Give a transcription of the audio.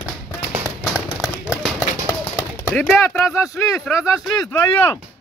Ребят, разошлись, разошлись вдвоем.